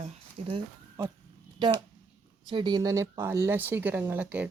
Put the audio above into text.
ഇത് ഒറ്റ ചെടിയിൽ നിന്ന് തന്നെ പല ശിഖരങ്ങളൊക്കെ.